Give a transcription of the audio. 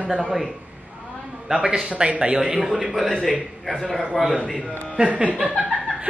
Dala ko eh. Dapat kasi sa Taytay yun. Eh, kukunin pala siya eh. Kaso naka-quarantine.